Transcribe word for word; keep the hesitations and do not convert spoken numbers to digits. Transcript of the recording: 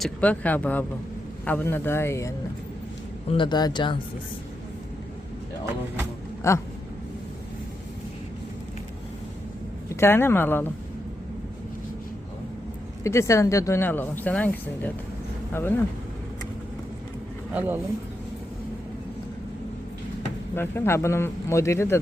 Çık bak ha bu ha bu. Ha bunda daha iyi yani. Bunda daha cansız. E al o zaman. Al. Bir tane mi alalım? Bir de senin dediğini alalım. Sen hangisini dedin? Ha bunu mu? Alalım. Bakın ha bunun modeli de.